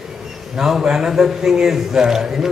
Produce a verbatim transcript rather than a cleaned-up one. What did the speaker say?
Now another thing is, uh, you know.